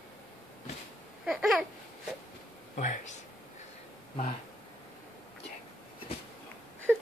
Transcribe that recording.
Where's my